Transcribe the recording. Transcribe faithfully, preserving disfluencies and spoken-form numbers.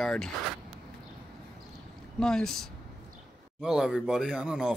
Yard. Nice. Well, everybody, I don't know.